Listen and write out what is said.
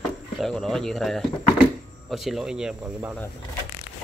Đấy, của nó như thế này này. Ôi, xin lỗi anh em, còn cái bao này.